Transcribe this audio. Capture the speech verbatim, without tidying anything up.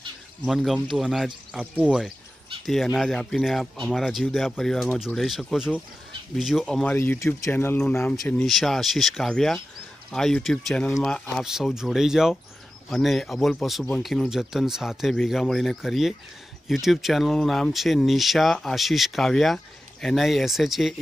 મનગમતું અનાજ આપવું હોય તે અનાજ આપીને આપ અમારા જીવદયા પરિવારમાં જોડાઈ શકો છો. બીજું, અમારી યુટ્યુબ ચેનલનું નામ છે નિશા આશીષ કાવ્યા. આ યુટ્યુબ ચેનલમાં આપ સૌ જોડાઈ જાઓ અને અબોલ પશુ પંખીનું જતન સાથે ભેગા મળીને કરીએ. યુટ્યુબ ચેનલનું નામ છે નિશા આશીષ કાવ્યા, N I S H A.